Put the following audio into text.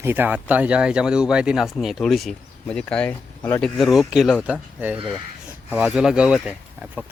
इथं आत्ता ज्या ह्याच्यामध्ये उभा आहे ती नाचणी आहे थोडीशी, म्हणजे काय मला वाटतं तिथं रोप केलं होता. हे बघा, हा बाजूला गवत आहे फक्त.